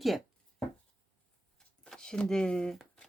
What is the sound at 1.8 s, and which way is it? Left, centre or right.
Speech, centre.